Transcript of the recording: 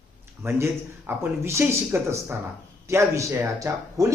म्हणजेच आपण विषय शिकत असताना त्या विषयाच्या खोली.